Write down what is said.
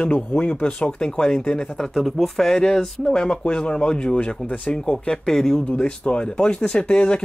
Ruim o pessoal que tá em quarentena e tá tratando como férias, não é uma coisa normal de hoje, aconteceu em qualquer período da história. Pode ter certeza que